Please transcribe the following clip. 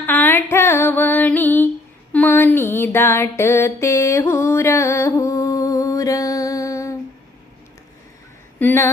आठवणी मनी दाटते हुर हुर. न.